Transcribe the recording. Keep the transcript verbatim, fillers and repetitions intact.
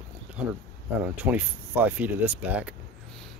hundred, I don't know, twenty-five feet of this back.